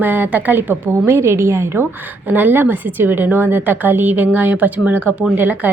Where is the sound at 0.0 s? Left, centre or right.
Right.